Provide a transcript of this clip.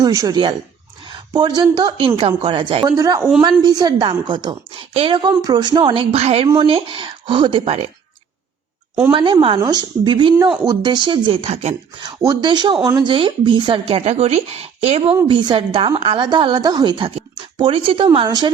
200 Real পর্যন্ত income করা যায়। বন্ধুরা, ওমান ভিসার দাম কত? এরকম প্রশ্ন অনেক ভাইয়ের মনে হতে পারে। ওমানে মানুষ বিভিন্ন উদ্দেশ্যে যেয়ে থাকেন। উদ্দেশ্য অনুযায়ী ভিসার ক্যাটাগরি এবং ভিসার দাম আলাদা আলাদা হয়ে থাকে। পরিচিত মানুষের।